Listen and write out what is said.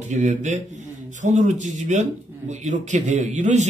어떻게 되는데 손으로 찢으면 뭐 이렇게 돼요. 이런.